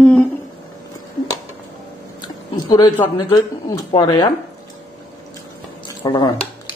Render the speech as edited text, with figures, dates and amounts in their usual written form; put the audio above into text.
पुरै चटनीकै पऱ्यो यार।